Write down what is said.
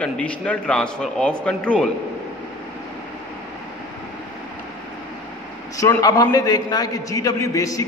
Conditional transfer of control. Student, अब हमने देखना है कि GW basic.